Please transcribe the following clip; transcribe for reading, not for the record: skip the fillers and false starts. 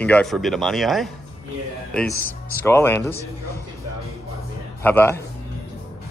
Can go for a bit of money, eh? Yeah. These Skylanders. They've dropped in value quite a bit. Have they?